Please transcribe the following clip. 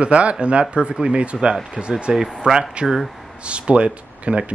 With that, and that perfectly mates with that because it's a fracture split connecting.